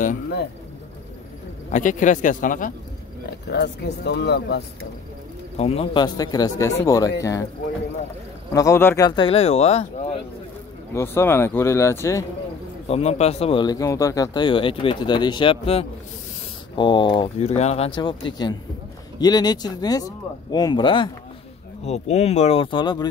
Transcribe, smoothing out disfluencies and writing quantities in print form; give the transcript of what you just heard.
Aka, kraskasi qanaqa? Kraskasi tomdan pastda. Tomdan pastda kraskasi bor ekan. Bunaqa udar kaltaklar yo'q, a? Do'stlar, mana ko'ringlarchi. Tomdan pastda bor, lekin udar kaltak yo'q. Aytib aytida deyishyapti. Xo'p, yurgani qancha bo'pti ekan? Yili nechi dedingiz? 11, a? Xo'p, 11 o'rtoqlar.